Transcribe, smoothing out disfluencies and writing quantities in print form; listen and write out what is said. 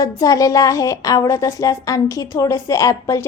झालेला आहे. आवडत असल्यास आणखी थोडेसे ॲपलचे.